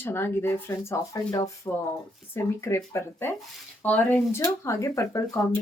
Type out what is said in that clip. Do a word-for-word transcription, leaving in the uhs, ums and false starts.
ಚೆನ್ನಾಗಿದೆ friends. Half and half semi crepe ಬರುತ್ತೆ. Orange ಹಾಗೆ ಪರ್ಪಲ್ ಕಾಂಬಿನೇಷನ್.